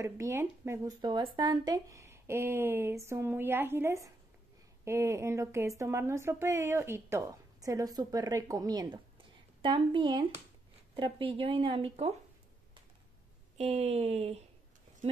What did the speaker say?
Bien, me gustó bastante, son muy ágiles en lo que es tomar nuestro pedido y todo, se los súper recomiendo. También Trapillo Dinámico.